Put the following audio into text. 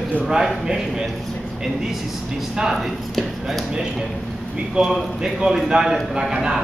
The right measurement, and this is been studied, right measurement, they call in dialect la canala.